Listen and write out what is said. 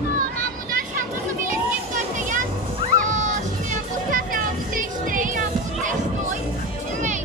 M-am mutat și am vrut să mi le schimb, doar că iar și am pus clase, am avut 33, am avut 32 și nu.